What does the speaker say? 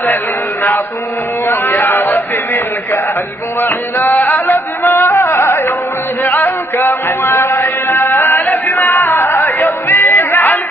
المعصوم يا رب منك. البرع لا بما يرويه عنك. البرع لا بما يرويه عنك.